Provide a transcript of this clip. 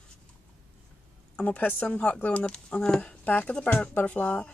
I'm going to put some hot glue on the back of the butterfly.